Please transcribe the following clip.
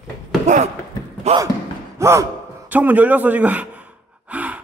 창문 열렸어 지금.